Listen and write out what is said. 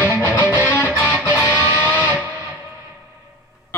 (no speech)